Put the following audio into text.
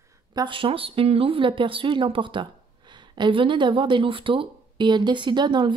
Par chance, une louve l'aperçut et l'emporta. Elle venait d'avoir des louveteaux et elle décida d'enlever.